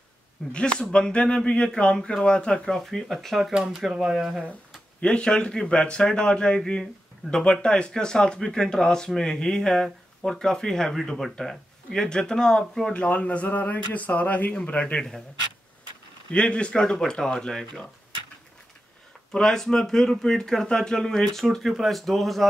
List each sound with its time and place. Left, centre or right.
0.5 s speech: centre
5.0 s speech: centre
12.9 s speech: left
16.3 s speech: left
16.9 s speech: centre
19.3 s speech: centre